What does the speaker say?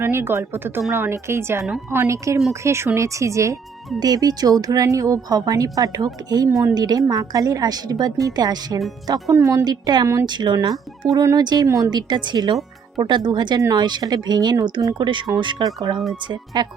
রানীর গল্প তো তোমরা অনেকেই জানো। অনেকের মুখে শুনেছি যে দেবী চৌধুরানী ও ভবানী পাঠক এই মন্দিরে মা কালীর আশীর্বাদ নিতে আসেন। তখন মন্দিরটা এমন ছিল না। পুরনো যেই মন্দিরটা ছিল ওটা 2009 সালে ভেঙে নতুন করে সংস্কার করা হয়েছে। এখন।